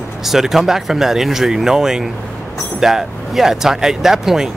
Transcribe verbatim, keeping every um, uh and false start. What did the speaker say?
So to come back from that injury, knowing that, yeah, time, at that point,